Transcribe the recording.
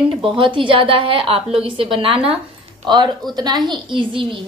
बहुत ही ज़्यादा है, आप लोग इसे बनाना और उतना ही इजी भी है।